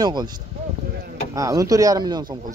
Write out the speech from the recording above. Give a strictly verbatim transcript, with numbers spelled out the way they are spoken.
Million qilishdi. Ha, o'n to'rt yarim million so'm qilishdi.